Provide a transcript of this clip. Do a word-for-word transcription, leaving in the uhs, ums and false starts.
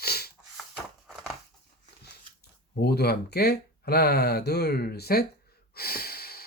모두 함께 하나, 둘, 셋.